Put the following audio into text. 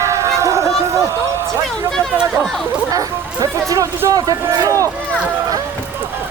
최고 최고. 집에 언제 가려고? 대포 치러 주죠, 대포 치러.